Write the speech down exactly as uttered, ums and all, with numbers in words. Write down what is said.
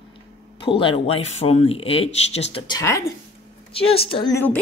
Pull that away from the edge just a tad, just a little bit.